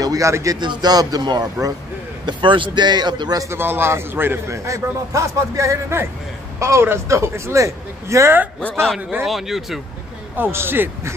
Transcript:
Yo, we got to get this dub tomorrow, bro. The first day of the rest of our lives as Raider fans. Hey, bro, my pop's about to be out here tonight. Oh, that's dope. It's lit. Yeah? We're on YouTube. Oh, shit.